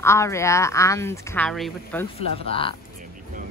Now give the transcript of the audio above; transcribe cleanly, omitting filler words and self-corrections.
Aria and Carrie would both love that.